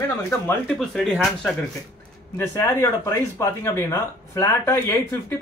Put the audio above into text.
நம்ம கிட்ட multiples ready hand stock இருக்கு. இந்த சாரியோட பிரைஸ் பாத்தீங்க அப்படின்னா ஃபிளாட்டா 850.